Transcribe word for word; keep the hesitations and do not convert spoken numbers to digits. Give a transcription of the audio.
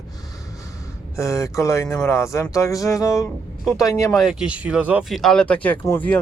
y, kolejnym razem. Także no, tutaj nie ma jakiejś filozofii, ale tak jak mówiłem,